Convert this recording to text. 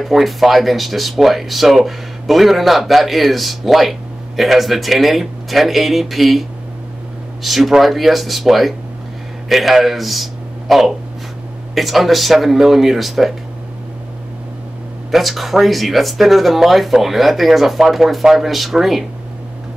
5.5 inch display. So believe it or not, that is light. It has the 1080p Super IPS display. It has, oh, it's under 7 millimeters thick. That's crazy. That's thinner than my phone, and that thing has a 5.5 inch screen.